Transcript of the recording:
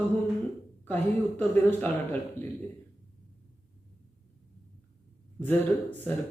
काही उत्तर देण्यास टाळाटाळ केलेली आहे. जर.